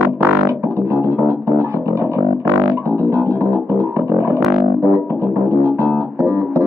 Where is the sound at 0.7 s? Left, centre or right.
Right.